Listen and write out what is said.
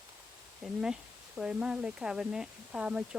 เห็นไหมสวยมากเลยค่ะวันนี้พามาชม